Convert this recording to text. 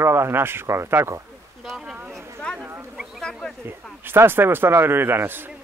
Naše škole, tako? Da. Tako je. Šta ste ustanovili vi danas?